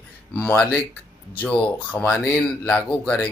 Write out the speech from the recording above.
मालिक जो क़वानीन लागू करेंगे।